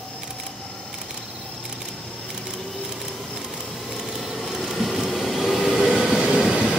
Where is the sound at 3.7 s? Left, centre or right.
Centre.